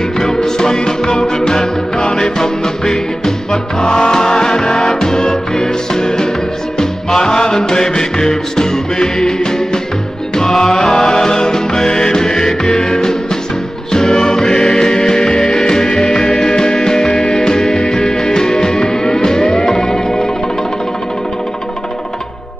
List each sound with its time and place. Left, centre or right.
0.2 s music: centre
4.7 s music: centre
10.7 s music: centre